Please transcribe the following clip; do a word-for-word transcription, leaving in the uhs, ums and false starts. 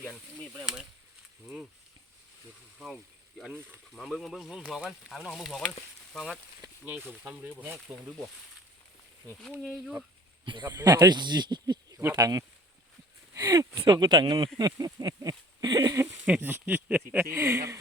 เดือน มีดไปแล้วไหม อืม เข้าอันมาเบิ้งมาเบิ้งหัวหัวกันหาน้องเบิ้งหัวกันฟังกัน ไงสมคำหรือบ่ แง่ตรงหรือบ่ โอ้ยอยู่ นี่ครับ ไอ้ กูถัง ส่งกูถัง สิบสี่เดือนครับ